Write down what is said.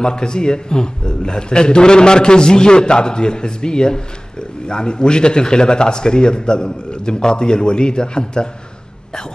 المركزية لها التجربة، الدولة المركزية، التعددية الحزبية، يعني وجدت انقلابات عسكرية ضد الديمقراطية الوليدة حتى.